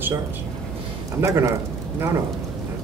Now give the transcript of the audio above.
Starts. I'm not gonna, no.